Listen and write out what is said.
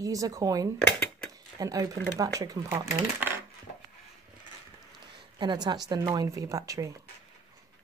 Use a coin and open the battery compartment and attach the 9V battery.